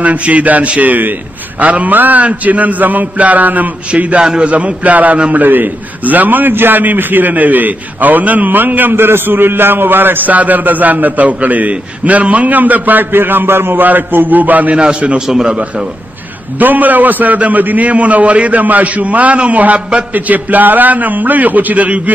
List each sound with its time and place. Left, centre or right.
0.0 s a man's voice: right
14.8 s a man's voice: right
15.5 s a man's voice: right
16.5 s a man's voice: right